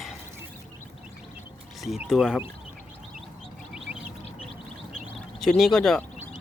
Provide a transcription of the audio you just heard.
สี่ตัวครับ ชุดนี้ก็จะ